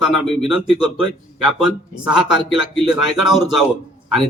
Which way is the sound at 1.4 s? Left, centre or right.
Centre.